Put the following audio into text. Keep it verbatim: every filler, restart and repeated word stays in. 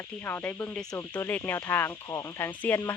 ที่เราได้เบิ่งได้ชมตัวเลขแนวทางของทางเซียนม